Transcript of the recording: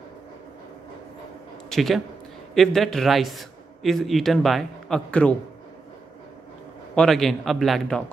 ठीक है, if that rice is eaten by a crow और again a black dog.